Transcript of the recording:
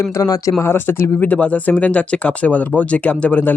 मित्रांनो, आजचे महाराष्ट्रातील विविध बाजार समित्यांचे आजचे कापसे बाजारभाव जे की आमच्यापर्यंत आले.